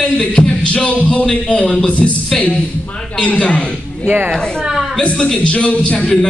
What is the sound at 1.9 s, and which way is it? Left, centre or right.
Speech, left.